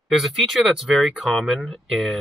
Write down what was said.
There's a feature that's very common in